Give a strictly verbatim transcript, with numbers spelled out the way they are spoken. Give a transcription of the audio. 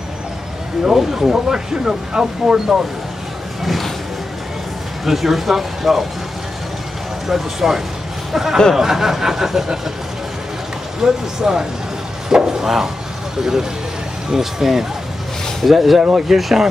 The oldest cool. collection of outboard motors. Is this your stuff? No. Read the sign. Read the sign. Wow. Look at this. Look at this fan. Is that is that like yours, John?